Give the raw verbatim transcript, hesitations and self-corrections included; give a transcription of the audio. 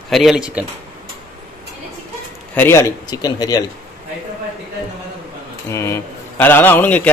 Hariyali chicken, Hariyali chicken, Hariyali. ம், அதான் அதான் அவனுங்க.